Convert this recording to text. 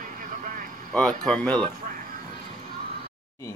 Carmella.